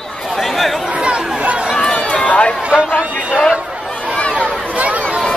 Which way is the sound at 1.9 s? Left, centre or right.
Left.